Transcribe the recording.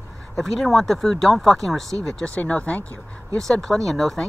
If you didn't want the food, don't fucking receive it. Just say no thank you. You've said plenty of no thank